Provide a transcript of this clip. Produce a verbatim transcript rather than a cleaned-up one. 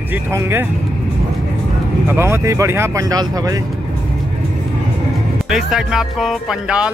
Exit होंगे। बहुत ही बढ़िया पंडाल था भाई। इस साइड में आपको पंडाल।